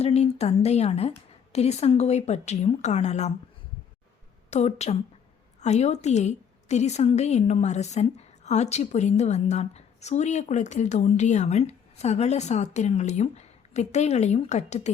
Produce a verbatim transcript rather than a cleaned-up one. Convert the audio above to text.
சந்திரனின் தந்தையான திரிசங்குவைப் பற்றியும் காணலாம். தோற்றம். அயோத்தியை திரிசங்கு என்னும் அரசன் ஆட்சி புரிந்து வந்தான். சூரிய குலத்தில் தோன்றிய அவன் சகல சாத்திரங்களையும் வித்தைகளையும் கற்றுத்.